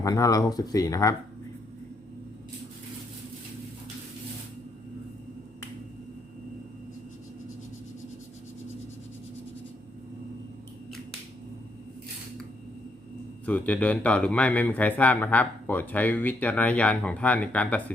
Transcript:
2564 นะครับ สูตรจะเดินต่อหรือไม่ไม่มีใครทราบนะครับ โปรดใช้วิจารณญาณของท่านในการตัดสิน